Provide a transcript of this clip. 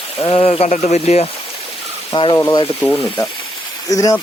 കണ്ടിട്ട് വലിയ ആഴമുള്ളതായിട്ട് തോന്നുന്നില്ല. ഇതിനകത്ത്.